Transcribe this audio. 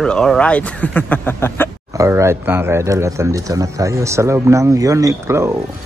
Alright. Alright mga ka-idol, at andito na tayo sa loob ng Uniqlo.